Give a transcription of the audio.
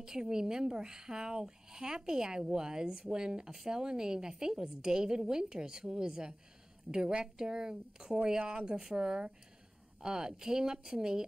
I can remember how happy I was when a fellow named, I think it was David Winters, who was a director, choreographer, came up to me.